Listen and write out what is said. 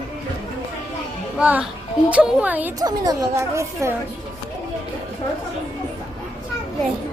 와, 인천공항 1터미널로 가고 있어요. 네.